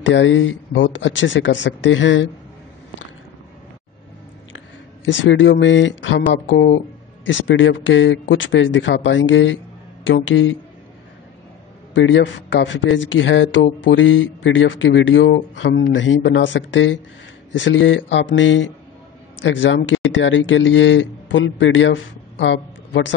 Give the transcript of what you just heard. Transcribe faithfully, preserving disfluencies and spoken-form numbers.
तैयारी बहुत अच्छे से कर सकते हैं। इस वीडियो में हम आपको इस P D F के कुछ पेज दिखा पाएंगे, क्योंकि P D F काफ़ी पेज की है तो पूरी P D F की वीडियो हम नहीं बना सकते। इसलिए आपने एग्ज़ाम की तैयारी के लिए full P D F आप व्हाट्सएप।